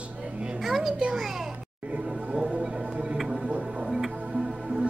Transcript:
I want to do it. Global Amphibian Report Card.